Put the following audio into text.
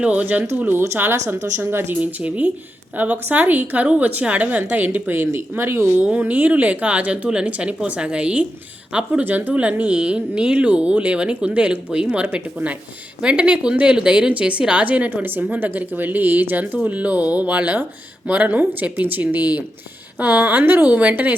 జంతువులు చాలా సంతోషంగా జీవించేవి. ఒకసారి కరువు వచ్చి అడవి అంతా ఎండిపోయింది మరియు నీరు లేక ఆ జంతువులన్నీ చనిపోసాగాయి. అప్పుడు జంతువులన్నీ నీళ్లు లేవని కుందేలుకు పోయి మొరపెట్టుకున్నాయి. వెంటనే కుందేలు ధైర్యం చేసి రాజైనటువంటి సింహం దగ్గరికి వెళ్ళి జంతువుల్లో వాళ్ళ మొరను చెప్పించింది. అందరూ వెంటనే.